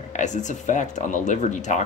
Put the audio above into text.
as its effect on the liver detox.